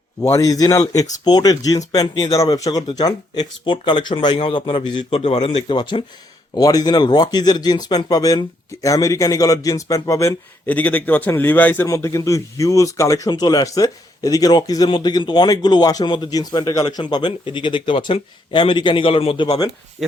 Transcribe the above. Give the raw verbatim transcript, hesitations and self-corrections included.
Original এক্সপোর্টের jeans pant নিয়ে যারা ব্যবসা করতে চান, export collection buying house আপনারা ভিজিট করতে পারেন। দেখতে পাচ্ছেন, অরিজিনাল রকিজের জিন্স প্যান্ট পাবেন, আমেরিকান ইগলের জিন্স প্যান্ট পাবেন। এদিকে দেখতে পাচ্ছেন, লিভাইসের মধ্যে কিন্তু হিউজ কালেকশন চলে আসছে। এদিকে রকিজের মধ্যে কিন্তু অনেকগুলো ওয়াশের মধ্যে জিন্স প্যান্টের কালেকশন পাবেন। এদিকে দেখতে পাচ্ছেন, আমেরিকান ইগলের মধ্যে পাবেন।